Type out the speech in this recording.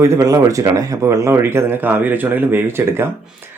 ഇത് വെള്ളം ഒഴിച്ചിട്ടാണ്. അപ്പോൾ വെള്ളം ഒഴിക്കാതെ നിങ്ങൾക്ക് ആവിയിൽ വെച്ചുവേണമെങ്കിലും വേവിച്ചെടുക്കാം.